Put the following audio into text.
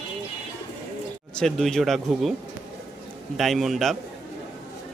হচ্ছে দুই জোড়া ঘুঘু, ডায়মন্ড ডাব।